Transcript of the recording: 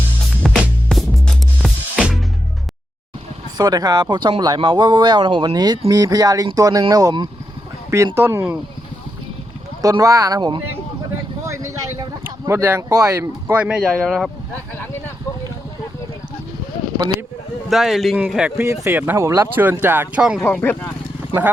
สวัสดีครับพบช่องบุญไหลมาแว่วๆนะผมวันนี้มีพญาลิงตัวหนึ่งนะผม ปีนต้นว่านะผม มดแดงก้อยไม่ใหญ่แล้วนะครับ มดแดงก้อยก้อยแม่ใหญ่แล้วนะครับ วันนี้ได้ลิงแขกพิเศษนะครับผมรับเชิญจากช่องทองเพชรนะครับ